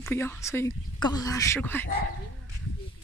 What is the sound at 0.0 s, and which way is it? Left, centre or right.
Speech, centre.